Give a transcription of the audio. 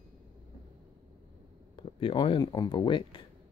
Put the iron on the wick.